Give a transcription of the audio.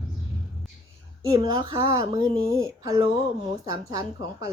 อิ่มแล้วค่ะ มื้อนี้พะโล้หมูสามชั้นของป้า